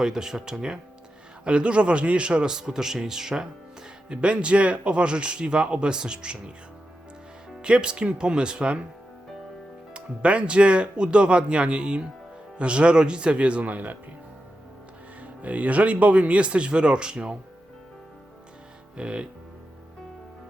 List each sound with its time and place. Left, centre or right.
0.0 s a man's voice: centre
7.6 s speech: centre
9.9 s speech: right
15.2 s speech: right
18.9 s speech: right